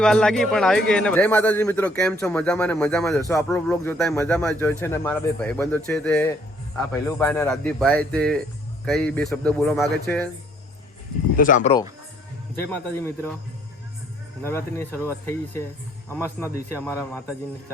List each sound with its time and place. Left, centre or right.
0.0 s a man's voice: centre
11.3 s speech: left
12.5 s speech: centre
14.4 s a man's voice: centre